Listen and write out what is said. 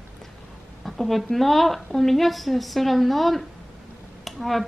Вот, но у меня все равно.